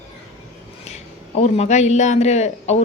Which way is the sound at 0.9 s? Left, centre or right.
Left.